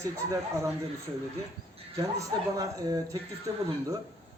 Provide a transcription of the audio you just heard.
Siyasetçiler arandığını söyledi. Kendisi de bana teklifte bulundu.